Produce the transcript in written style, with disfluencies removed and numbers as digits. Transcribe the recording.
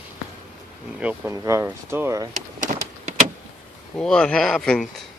When you open the driver's door, what happened?